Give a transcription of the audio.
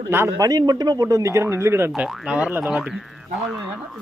நான் பனியன் மட்டுமே போட்டு வந்து நிக்கிறேன், நில்லுங்கடான்ட்டேன். நான் வரல அந்த நாட்டுக்கு.